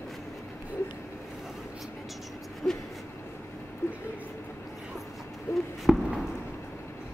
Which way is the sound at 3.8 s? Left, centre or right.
Left.